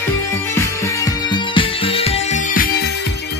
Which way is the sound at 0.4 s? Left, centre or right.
Centre.